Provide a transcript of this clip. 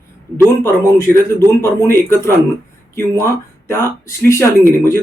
दोन परमाणू, शरीरातले दोन परमाणू एकत्र आणणं किंवा त्या श्लिष्ट आलिंगने म्हणजे.